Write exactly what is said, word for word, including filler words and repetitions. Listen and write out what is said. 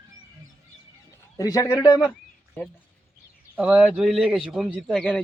Reset કર્યું timer. હવે જોઈ લે કે શુભમ જીતતા કે નહીં.